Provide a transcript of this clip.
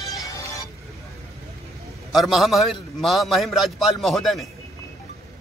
और महामहिम राज्यपाल महोदय ने।